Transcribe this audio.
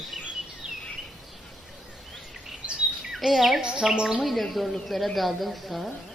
Eğer tamamıyla zorluklara daldınsa.